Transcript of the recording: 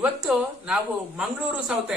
ಇವತ್ತು ನಾವು ಮಂಗಳೂರು ಸೌತೆ.